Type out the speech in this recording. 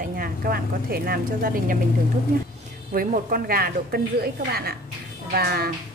Tại nhà các bạn có thể làm cho gia đình nhà mình thưởng thức nhé. Với một con gà độ cân rưỡi các bạn ạ. Và